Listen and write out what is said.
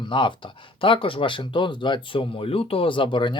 Нафта. Також Вашингтон з 27 лютого забороняє.